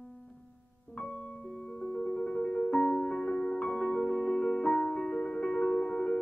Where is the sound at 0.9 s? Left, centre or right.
Centre.